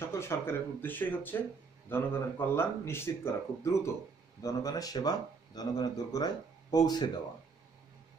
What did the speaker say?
সকল সরকারের উদ্দেশ্যই হচ্ছে জনগণের কল্যাণ নিশ্চিত করা, খুব দ্রুত জনগণের সেবা জনগণের দোরগোড়ায় পৌঁছে দেওয়া।